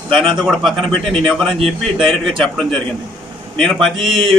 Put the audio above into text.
దాని అంతా కూడా పక్కన పెట్టి నేను ఇవ్వనని చెప్పి డైరెక్ట్గా చెప్పడం జరిగింది. నేను ప్రతి